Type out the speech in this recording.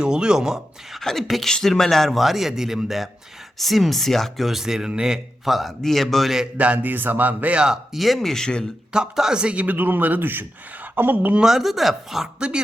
Oluyor mu? Hani pekiştirmeler var ya dilimde. Simsiyah gözlerini falan diye böyle dendiği zaman veya yemyeşil, taptaze gibi durumları düşün. Ama bunlarda da farklı bir